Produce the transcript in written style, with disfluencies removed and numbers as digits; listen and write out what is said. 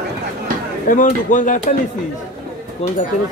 এই মন্টু, কোন জায়গাটা নিছিস? কোন জায়গাতে?